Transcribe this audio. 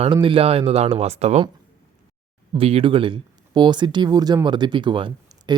കാണുന്നില്ല എന്നതാണ് വാസ്തവം. വീടുകളിൽ പോസിറ്റീവ് ഊർജം വർദ്ധിപ്പിക്കുവാൻ.